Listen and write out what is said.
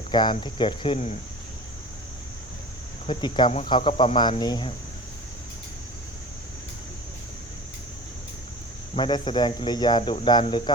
การณ์ที่เกิดขึ้น พฤติกรรมของเขาก็ประมาณนี้ครับ ไม่ได้แสดงกิริยาดุดันหรือก้